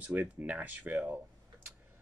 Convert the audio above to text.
With Nashville.